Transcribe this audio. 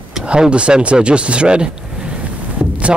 Hold the centre, adjust the thread.